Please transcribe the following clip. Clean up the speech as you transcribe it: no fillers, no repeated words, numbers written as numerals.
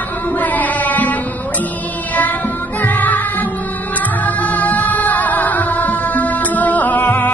แหวงเวียงรัก